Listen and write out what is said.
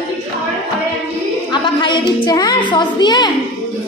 আপা খাইয়ে দিচ্ছে, হ্যাঁ সস দিয়ে।